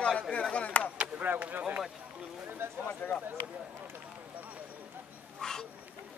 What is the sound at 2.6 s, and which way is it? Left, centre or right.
Speech, right.